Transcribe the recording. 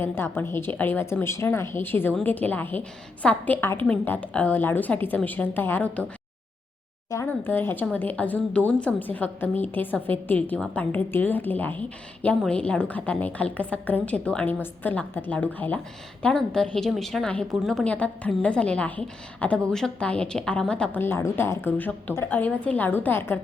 आपण हे जे अळीवाचं मिश्रण आहे शिजवून घेतलेलं आहे. 7 ते 8 मिनिटात लाडूसाठीचं मिश्रण तयार होतं. त्यानंतर ह्याच्यामध्ये अजून 2 चमचे फक्त मी इथे सफेद तीळ किंवा पांढरे तीळ घातलेले आहे. यामुळे लाडू खाताना एक हलकासा क्रंच येतो आणि मस्त लागतात लाडू खायला. त्यानंतर हे जे मिश्रण आहे पूर्णपणे आता थंड झालेलं आहे. आता बघू शकता याचे आरामात आपण लाडू तयार करू शकतो. तर अळीवाचे लाडू तयार.